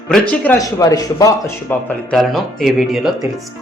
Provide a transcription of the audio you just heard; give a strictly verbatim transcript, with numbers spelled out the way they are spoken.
వృశ్చిక రాశి వారి శుభ అశుభ ఫలితాలను ఈ వీడియోలో తెలుసుకుందాం.